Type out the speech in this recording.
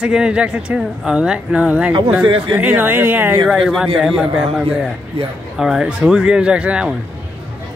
Getting inducted too? Oh, no, I want to say that's Indiana. No, Indiana, you're right. My bad, my bad, my bad. Yeah. All right, so who's getting inducted in that one?